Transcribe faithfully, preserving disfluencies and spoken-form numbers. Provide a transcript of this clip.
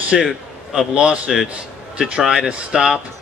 Pursuit of lawsuits to try to stop.